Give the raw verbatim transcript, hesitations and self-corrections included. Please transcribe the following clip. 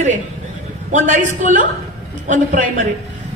ಒಂದು ಹೈಸ್ಕೂಲು, ಒಂದು ಪ್ರೈಮರಿ.